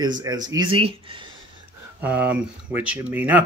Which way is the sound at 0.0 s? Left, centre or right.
Centre.